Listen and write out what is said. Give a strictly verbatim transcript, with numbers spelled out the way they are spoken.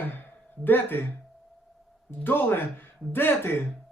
Де ти? Доле, де ти?